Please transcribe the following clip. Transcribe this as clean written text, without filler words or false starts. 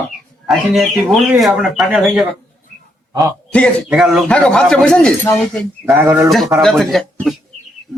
আসিনি তুই বলবি, আপনার ফাইনাল হয়ে যাবে। হ্যাঁ। ঠিক আছে। দেখার লোক হ্যাঁ গো, ভাতটা বসেন। গায়ে ঘরের লোক খারাপ বলছে। যা, যা।